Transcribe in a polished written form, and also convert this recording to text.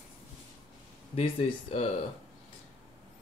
This is.